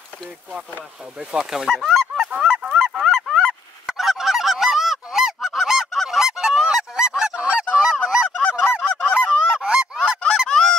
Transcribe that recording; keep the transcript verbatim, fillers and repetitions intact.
Big flock of left. Oh, big flock coming, guys.